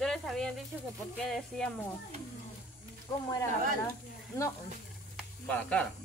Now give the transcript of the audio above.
Ustedes habían dicho que por qué decíamos, ¿cómo era la palabra? No. Para cara.